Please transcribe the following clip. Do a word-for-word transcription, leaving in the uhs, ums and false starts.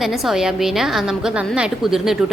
തന്നെ സോയാബീന് നമുക്ക് നന്നായിട്ട് കുതിർന്ന് ഇട്ടിട്ട്.